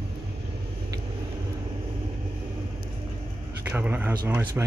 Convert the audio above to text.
This cabinet has an item